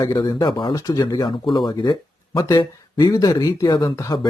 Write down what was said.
ಆಗಿರೋದ್ರಿಂದ ಬಹಳಷ್ಟು ಜನರಿಗೆ ಅನುಕೂಲವಾಗಿದೆ. ಮತ್ತೆ ವಿವಿಧ ರೀತಿಯಾದಂತಹ.